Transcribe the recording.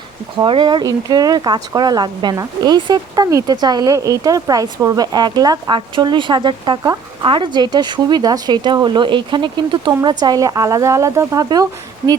ঘরের আর ইন্টেরিয়রের কাজ করা লাগবে না। এই সেটটা নিতে চাইলে এইটার প্রাইস পড়বে 1,48,000 টাকা। আর যেটা সুবিধা সেটা হলো এইখানে কিন্তু তোমরা চাইলে আলাদা আলাদাভাবেও নিতে।